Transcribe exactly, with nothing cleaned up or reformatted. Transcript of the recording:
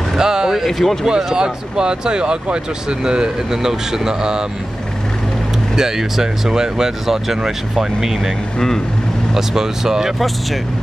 Uh, Or if you want to, we just talk well, I, about- well, I tell you, I'm quite interested in the in the notion that um, yeah, you were saying. So where where does our generation find meaning? Mm. I suppose. Uh, You're a prostitute.